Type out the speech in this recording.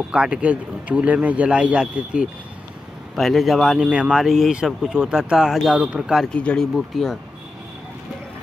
काट के चूल्हे में जलाई जाती थी। पहले ज़माने में हमारे यही सब कुछ होता था, हज़ारों प्रकार की जड़ी बूटियाँ।